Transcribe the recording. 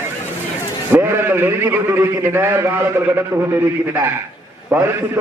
நேரங்கள் நெருங்கிக் கொண்டிருக்கின்றன, காலங்கள் கடந்து கொண்டிருக்கின்றன. பரிசு.